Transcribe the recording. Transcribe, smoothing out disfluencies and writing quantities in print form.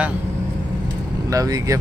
Love you.